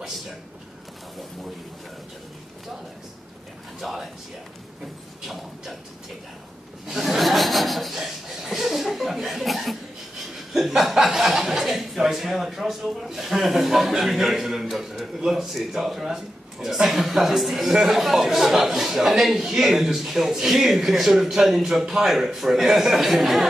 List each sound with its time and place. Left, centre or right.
3.8 s speech: centre
5.2 s a sound: centre
6.9 s chuckle: centre
10.5 s speech: centre